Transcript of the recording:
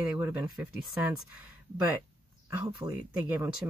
They would have been 50 cents, but hopefully they gave them to